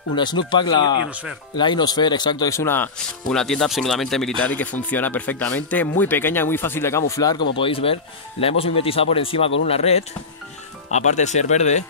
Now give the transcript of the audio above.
Una Snugpak, la Innosphere. La Innosphere, exacto, es una tienda absolutamente militar y que funciona perfectamente, muy pequeña, muy fácil de camuflar, como podéis ver. La hemos mimetizado por encima con una red, aparte de ser verde.